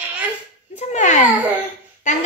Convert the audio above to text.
Unsa man?